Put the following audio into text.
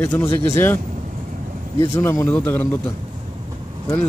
Esto no sé qué sea. Y es una monedota grandota. ¿Sale?